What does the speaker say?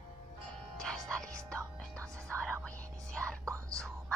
Ya está listo, entonces ahora voy a iniciar con su.